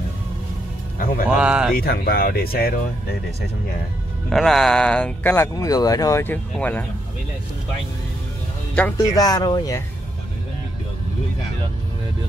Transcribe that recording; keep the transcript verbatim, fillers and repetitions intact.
À không phải wow. Đi thẳng vào để xe thôi, đây để xe trong nhà. Đó là cái là cũng kiểu ấy thôi chứ không phải là với lại xung quanh chắc tư gia thôi nhỉ. Đường lưỡi dao. Đường, đường.